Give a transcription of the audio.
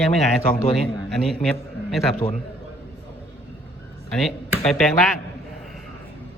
ยังไม่หงายสองตัวนี้ อันนี้เม็ดไม่สับสน อันนี้ไปแปลงร่าง